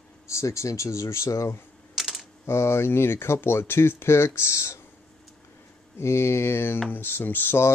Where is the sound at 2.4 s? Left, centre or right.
Left.